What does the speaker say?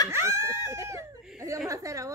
Así vamos a hacer ahora.